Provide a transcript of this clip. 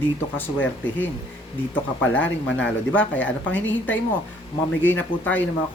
Dito ka swertehin, dito ka pala rin manalo, di ba? Kaya ano pang hinihintay mo? Mamigay na po tayo ng mga